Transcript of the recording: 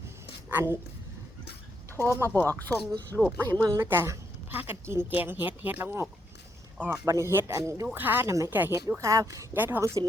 อัน โทรมาบอกส่งรูปมาให้เมืองนะจ๊ะพากันกินแกงเห็ดเห็ดละโงก ออกบัดนี้เห็ดอันยูคาน่ะแม่จ้ะเห็ดยูคายายทองสิ